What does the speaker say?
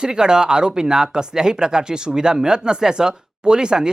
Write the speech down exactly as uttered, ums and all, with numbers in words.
दुसरीकडे आरोपींना कसल्याही प्रकारची सुविधा मिळत नसल्याचं पोलिसांनी.